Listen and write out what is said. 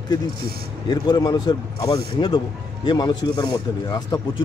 দিচ্ছি, এরপরে মানুষের আবাস ভেঙে দেবো, এ মানসিকতার মধ্যে নেই। রাস্তা প্রচুর।